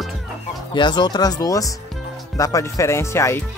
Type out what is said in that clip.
E as outras duas dá pra diferenciar aí.